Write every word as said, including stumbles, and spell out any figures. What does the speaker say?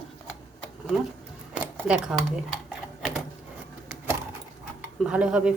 আমার দেখা হবে। ভালোভাবে।